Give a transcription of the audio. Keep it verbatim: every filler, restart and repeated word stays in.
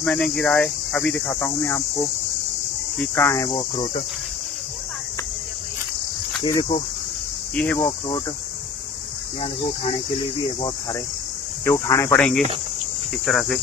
मैंने गिराए, अभी दिखाता हूँ मैं आपको कि कहाँ है वो अखरोट। ये देखो, ये है वो अखरोट। यहाँ देखो उठाने के लिए भी है बहुत सारे, ये उठाने पड़ेंगे इस तरह से।